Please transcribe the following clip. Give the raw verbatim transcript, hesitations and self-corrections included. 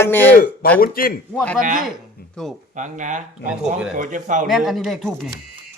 แน่ ชื่อเปาวุ้นจิ้น งวดวันที่ ถูก ฟังนะของของตัวจะเฝ้า แม่นอันนี้เลขทูบนี่